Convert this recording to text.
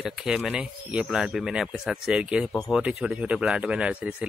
रखे हैं मैंने। ये प्लांट भी मैंने आपके साथ शेयर किए थे, बहुत ही छोटे छोटे प्लांट मैं नर्सरी से।